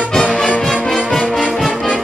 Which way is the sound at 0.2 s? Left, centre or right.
Left.